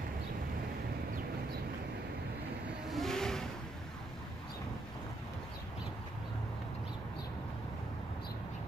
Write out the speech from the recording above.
(no speech)